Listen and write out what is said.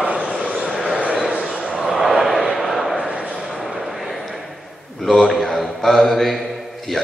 Gloria al Padre, y al